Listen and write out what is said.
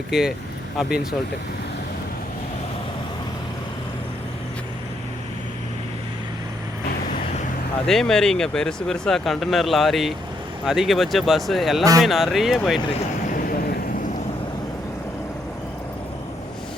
இருக்குது அப்படின்னு சொல்லிட்டு. அதேமாரி இங்கே பெருசு பெருசாக கண்டெய்னர் லாரி, அதிகபட்ச பஸ்ஸு எல்லாமே நிறைய போயிட்டுருக்கு. பாருங்க.